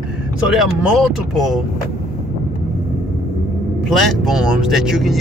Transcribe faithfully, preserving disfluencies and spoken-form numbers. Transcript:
So there are multiple platforms that you can